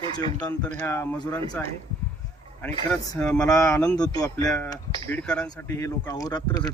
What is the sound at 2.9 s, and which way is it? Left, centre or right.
Speech, centre.